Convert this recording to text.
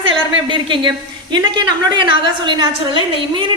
எல்லாருமே எப்படி இருக்கீங்க? இன்னைக்கு நம்மளுடைய நாகாசோலி நேச்சுரல்ல இந்த இம்யூனிட்டி